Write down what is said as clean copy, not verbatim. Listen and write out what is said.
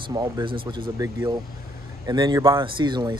Small business, which is a big deal. And then you're buying seasonally.